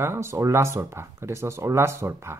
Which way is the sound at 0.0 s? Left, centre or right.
Right.